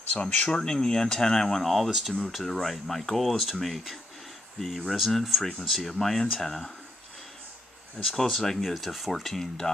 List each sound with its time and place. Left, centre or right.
0.1 s speech: left
1.7 s speech: centre
2.3 s speech: centre
8.2 s speech: centre